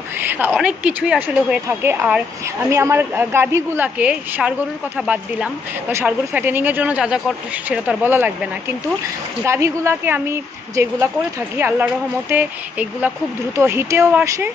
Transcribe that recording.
অনেক কিছুই আসলে হয়ে থাকে। আর আমি আমার গাভীগুলাকে, ষাঁড় গরুর কথা বাদ দিলাম, ষাঁড় গরুর ফ্যাটেনিংয়ের জন্য যা যা সেটা তো আর বলা লাগবে না, কিন্তু গাভীগুলাকে আমি যেগুলা করে থাকি আল্লাহর রহমতে এগুলা খুব দ্রুত হিটেও আসে।